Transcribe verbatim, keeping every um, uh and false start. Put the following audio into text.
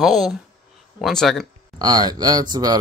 Hole. One second. All right, that's about